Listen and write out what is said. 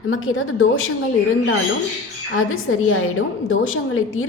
நமக்கு ஏதாவது தோஷங்கள் இருந்தாலும் அது சரியாயிடும். தோஷங்களை.